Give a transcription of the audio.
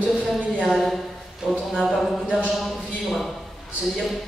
Familiale, quand on n'a pas beaucoup d'argent pour vivre, se dire.